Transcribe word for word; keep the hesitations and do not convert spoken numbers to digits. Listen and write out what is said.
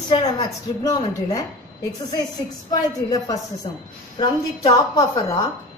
Standard maths ட்ரிக்னோமெட்ரியில் exercise six point த்ரீல first sum. From the top of a rock.